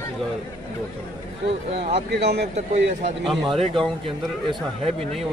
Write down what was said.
ज़्यादा दौर चल रहा है। तो आपके गांव में अब तक कोई ऐसा आदमी नहीं है? हमारे गांव के अंदर ऐसा है भी नहीं।